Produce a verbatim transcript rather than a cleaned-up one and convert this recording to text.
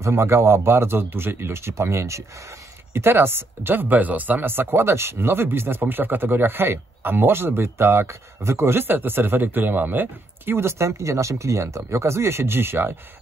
Wymagała bardzo dużej ilości pamięci. I teraz Jeff Bezos, zamiast zakładać nowy biznes, pomyślał w kategoriach: hej, a może by tak wykorzystać te serwery, które mamy, i udostępnić je naszym klientom. I okazuje się dzisiaj,